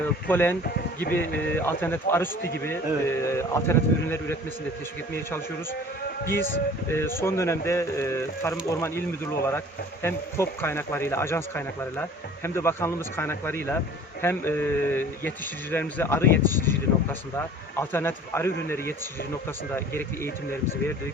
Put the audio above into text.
Polen gibi alternatif arı sütü gibi alternatif ürünler üretmesini de teşvik etmeye çalışıyoruz. Biz son dönemde Tarım Orman İl Müdürlüğü olarak hem KOP kaynaklarıyla, ajans kaynaklarıyla hem de bakanlığımız kaynaklarıyla hem yetiştiricilerimize arı yetiştiriciliği noktasında, alternatif arı ürünleri yetiştiriciliği noktasında gerekli eğitimlerimizi verdik.